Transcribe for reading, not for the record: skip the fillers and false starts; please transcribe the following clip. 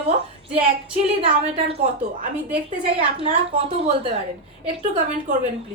যে অ্যাকচুয়ালি দাম এটার কত। আমি দেখতে চাই আপনারা কত বলতে পারেন, একটু কমেন্ট করবেন প্লিজ।